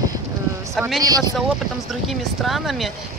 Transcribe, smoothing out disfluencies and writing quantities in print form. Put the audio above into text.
Смотреть. Обмениваться опытом с другими странами.